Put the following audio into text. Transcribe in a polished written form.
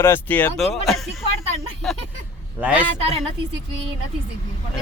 વર્ષથી હતો. અંકિત મને શીખવાડતા જ નહીં. ના, તારે નથી શીખવી, નથી શીખવી, પણ.